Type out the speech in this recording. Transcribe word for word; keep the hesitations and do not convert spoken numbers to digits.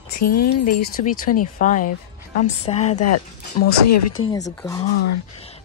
They used to be twenty-five. I'm sad that mostly everything is gone.